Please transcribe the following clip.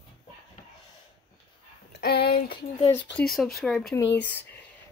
And can you guys please subscribe to me?